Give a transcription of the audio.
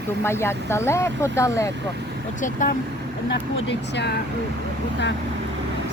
Маяк далеко-далеко. Оце там знаходиться ота.